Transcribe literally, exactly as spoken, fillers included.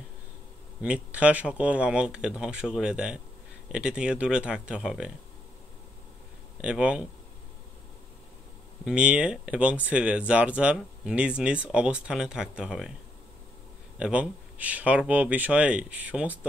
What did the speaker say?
মিথ্যা সকল আমলকে ধ্বংস করে দেয়, এটি থেকে দূরে থাকতে হবে। এবং মেয়ে এবং ছেলে যার যার নিজ নিজ অবস্থানে থাকতে হবে এবং সর্ববিষয়েই সমস্ত।